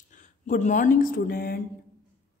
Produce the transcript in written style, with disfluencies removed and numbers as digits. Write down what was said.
Good morning student.